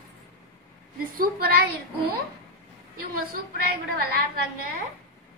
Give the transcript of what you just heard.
இது சூப்பரா இருக்கும். இவங்க சூப்பரா கூட விளையாடுறாங்க.